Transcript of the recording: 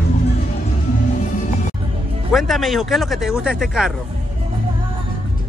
Cuéntame, hijo, ¿qué es lo que te gusta de este carro?